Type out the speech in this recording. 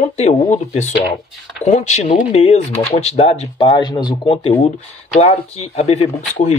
Conteúdo, pessoal, continua o mesmo, a quantidade de páginas, o conteúdo. Claro que a BV Books corrigiu.